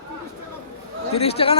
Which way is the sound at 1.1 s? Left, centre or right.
Centre.